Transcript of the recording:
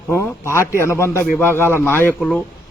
Party అనుబంధ విభాగాల నాయకులు.